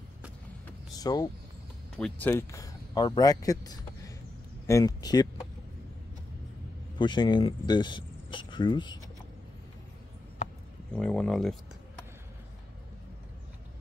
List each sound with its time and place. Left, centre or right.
0.7 s vehicle: centre
2.0 s speech: centre
7.0 s speech: centre
10.9 s speech: centre